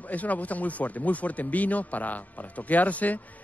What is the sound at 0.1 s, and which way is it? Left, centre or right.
Speech, left.